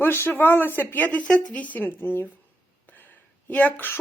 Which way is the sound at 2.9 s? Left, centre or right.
Left.